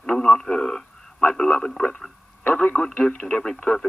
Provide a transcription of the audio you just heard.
Do not err, my beloved brethren. Every good gift and every perfect